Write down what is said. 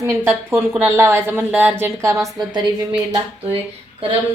मिनिटात फोन कुणाला लावायचा म्हणलं, अर्जंट काम असलं तरी बी मी लागतोय. कारण.